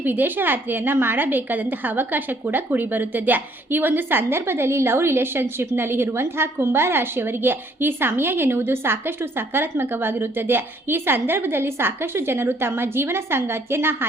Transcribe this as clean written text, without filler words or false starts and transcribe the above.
ವಿದೇಶ ಯಾತ್ರೆಯನ್ನ ಮಾಡಬೇಕಾದಂತಹ ಅವಕಾಶ ಕೂಡ ಕೂಡಿ ಬರುತ್ತದೆ. ಈ ಒಂದು ಸಂದರ್ಭದಲ್ಲಿ ಲವ್ ರಿಲೇಶನ್ಶಿಪ್ನಲ್ಲಿ ಇರುವಂತಹ ಕುಂಭರಾಶಿಯವರಿಗೆ ಈ ಸಮಯ ಎನ್ನುವುದು ಸಾಕಷ್ಟು ಸಕಾರಾತ್ಮಕವಾಗಿರುತ್ತದೆ. ಈ ಸಂದರ್ಭದಲ್ಲಿ ಸಾಕಷ್ಟು ಜನರು ತಮ್ಮ ಜೀವನ ಸಂಗಾತಿಯನ್ನ